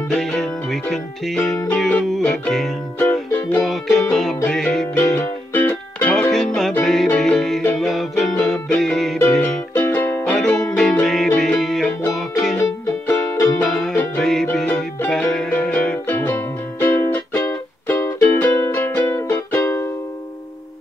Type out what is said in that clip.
Then we continue again, walking my baby, talking my baby, loving my baby. I don't mean maybe, I'm walking my baby back home.